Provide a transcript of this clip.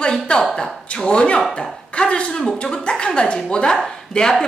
있다 없다? 전혀 없다. 카드를 쓰는 목적은 딱 한 가지. 뭐다? 내 앞에.